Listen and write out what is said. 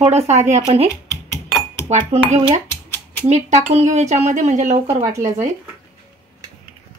थोडंसं आधी आपण हे वाटून घेऊया, मीठ टाकून घेऊ याच्यामध्ये, म्हणजे लवकर वाटलं जाईल.